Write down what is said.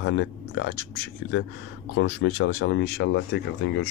Net ve açık bir şekilde konuşmaya çalışalım inşallah. Tekrardan görüşürüz.